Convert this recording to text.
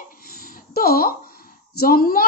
তো জন্মৰ।